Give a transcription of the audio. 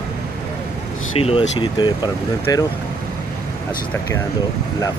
Siloé City TV para el mundo entero. Así está quedando la